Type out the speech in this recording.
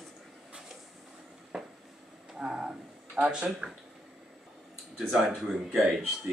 And action. Designed to engage the